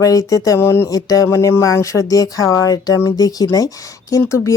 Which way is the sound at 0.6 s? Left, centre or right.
Left.